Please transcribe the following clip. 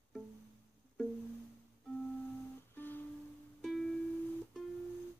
(no speech)